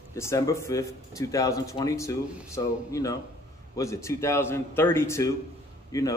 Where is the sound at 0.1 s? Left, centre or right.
Centre.